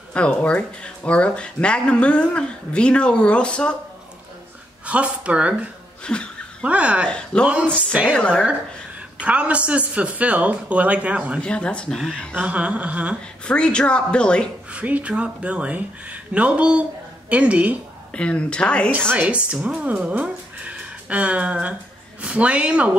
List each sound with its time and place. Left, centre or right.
0.1 s speech: centre
4.8 s speech: centre
6.1 s speech: centre
6.6 s speech: centre
7.1 s speech: centre
7.7 s speech: centre
8.1 s speech: centre
9.2 s speech: centre
11.4 s speech: centre
12.4 s speech: centre
13.5 s speech: centre
14.7 s speech: centre
18.1 s speech: centre
19.1 s speech: centre